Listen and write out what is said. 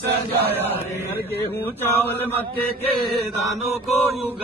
सजाया रे। गेहूं चावल मक्के के दानों को।